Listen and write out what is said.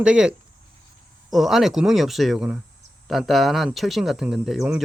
되게 안에 구멍이 없어요. 이거는 단단한 철심 같은 건데.